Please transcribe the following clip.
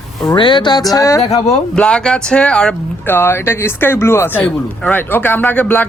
Red আছে, Black দেখাবো। Black আছে, আর এটা কি স্কাই ব্লু আছে? Sky blue. Right, ওকে, আমরা আগে ব্ল্যাক।